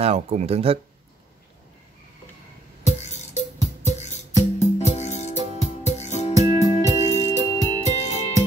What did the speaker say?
Nào cùng thưởng thức.